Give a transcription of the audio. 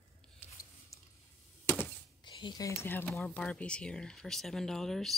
Okay, guys, they have more Barbies here for $7.